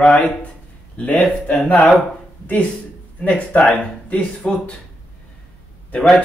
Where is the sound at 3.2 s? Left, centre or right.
Left.